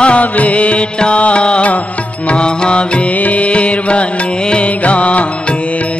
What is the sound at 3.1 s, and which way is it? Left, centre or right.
Music, left.